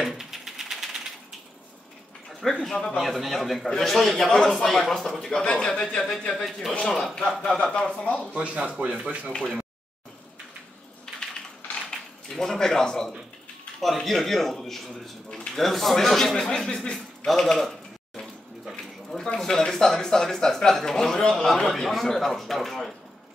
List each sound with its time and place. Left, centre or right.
0.0 s typewriter: centre
2.6 s speech: centre
3.0 s speech: centre
7.4 s speech: centre
8.4 s speech: right
9.3 s speech: centre
11.1 s typing: centre
12.3 s speech: centre
19.0 s speech: centre